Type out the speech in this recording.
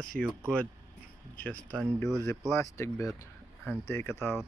You could just undo the plastic bit and take it out.